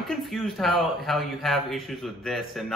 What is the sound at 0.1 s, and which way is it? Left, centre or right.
Speech, centre.